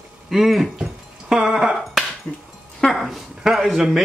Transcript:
That is amazing.